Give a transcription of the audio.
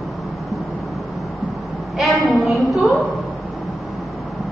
É muito.